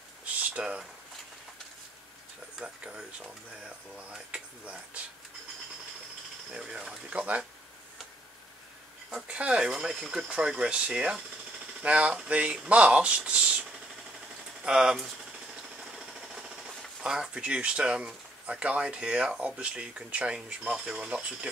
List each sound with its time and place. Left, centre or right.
0.2 s a sound: right
2.6 s speech: centre
6.5 s speech: centre
9.1 s speech: centre
14.6 s a sound: centre
15.8 s jackhammer: centre
17.0 s speech: centre